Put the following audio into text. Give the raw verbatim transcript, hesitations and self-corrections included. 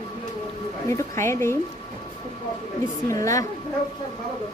একটু খাইয়ে দিই। বিসমিল্লাহ।